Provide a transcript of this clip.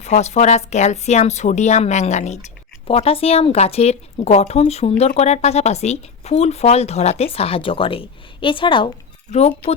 Phosphorus, calcium, sodium, manganese. Potassium গাছের গঠন সুন্দর করার পাশাপাশি ফুল ফল ধরাতে সাহায্য করে। এছাড়াও রোগ।